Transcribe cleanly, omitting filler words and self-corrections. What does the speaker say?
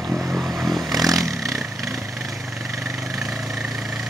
(no speech)